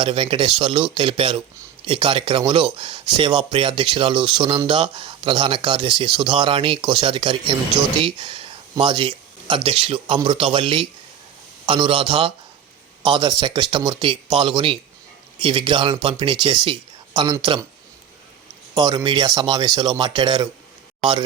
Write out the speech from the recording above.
వెంకటేశ్వర్లు తెలిపారు. ఈ కార్యక్రమంలో సేవాప్రియ అధ్యక్షురాలు సునంద, ప్రధాన కార్యదర్శి సుధారాణి, కోశాధికారి ఎం జ్యోతి, మాజీ అధ్యక్షులు అమృతవల్లి, అనురాధ, ఆదర్శ కృష్ణమూర్తి పాల్గొని ఈ విగ్రహాలను పంపిణీ చేసి అనంతరం వారు మీడియా సమావేశంలో మాట్లాడారు. ఆరు.